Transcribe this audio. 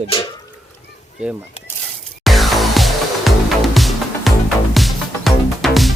કરજો. જય માતા.